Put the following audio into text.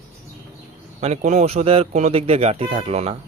মানে কোনো ওষুধের কোনো দিক দিয়ে ঘাটতি থাকলো না।